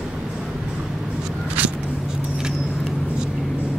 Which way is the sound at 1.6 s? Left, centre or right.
Right.